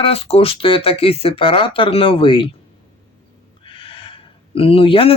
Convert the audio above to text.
Зараз коштує такий сепаратор новий. Ну, я не